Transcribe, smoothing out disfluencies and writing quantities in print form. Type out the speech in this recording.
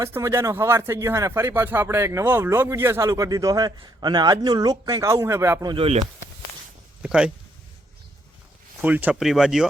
મસ્ત મજાનો હવાર થઈ ગયો છે અને ફરી પાછો આપણે એક નવો વ્લોગ વિડીયો ચાલુ કરી દીધો છે. અને આજનું લુક કંઈક આવું છે ભાઈ આપણું, જોઈ લે, દેખાય ફૂલ છપરી બાજીઓ.